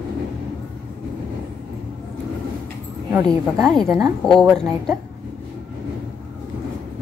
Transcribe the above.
ನೋಡಿ, ಇವಾಗ ಇದನ್ನು ಓವರ್ ನೈಟ್.